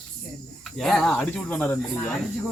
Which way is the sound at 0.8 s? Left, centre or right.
Centre.